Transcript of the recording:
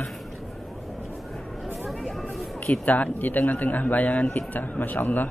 Kita, di tengah-tengah bayangan kita, Masya Allah.